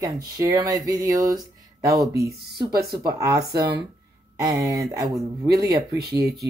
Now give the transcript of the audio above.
And share my videos. That would be super, super awesome. And I would really appreciate you.